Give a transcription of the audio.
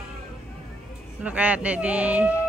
Look at Daddy.